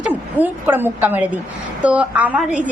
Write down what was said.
মুখ করে মুখটা মেরে দিই। তো আমার এই।